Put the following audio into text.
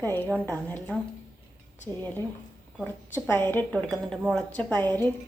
കൈ കൊണ്ടാണെല്ലാം ചെയ്യൽ. കുറച്ച് പയറിട്ട് കൊടുക്കുന്നുണ്ട്, മുളച്ച പയർ.